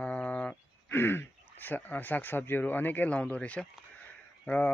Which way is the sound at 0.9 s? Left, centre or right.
Left.